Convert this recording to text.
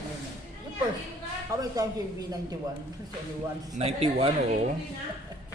The first, how many times will be 91? It's only once. 91, oo.